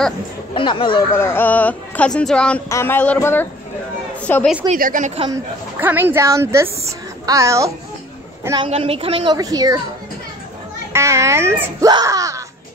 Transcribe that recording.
Not my little brother, cousins around and my little brother. So basically they're gonna coming down this aisle, and I'm gonna be coming over here, and